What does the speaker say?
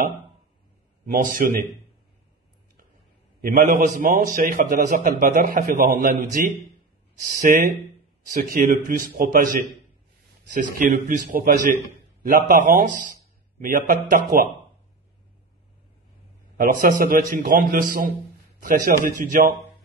Mentionné. Et malheureusement, Cheikh Abdelrazak al-Badr, hafidhahullah, nous dit, c'est ce qui est le plus propagé. C'est ce qui est le plus propagé. L'apparence, mais il n'y a pas de taqwa. Alors ça doit être une grande leçon, très chers étudiants.